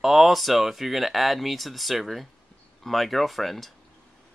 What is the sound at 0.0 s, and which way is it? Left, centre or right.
Speech, centre.